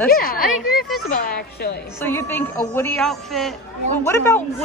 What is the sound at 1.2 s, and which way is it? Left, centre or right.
Speech, left.